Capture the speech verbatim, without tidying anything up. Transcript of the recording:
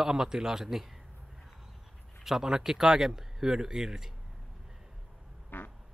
Ammattilaiset, niin saa ainakin kaiken hyödyn irti.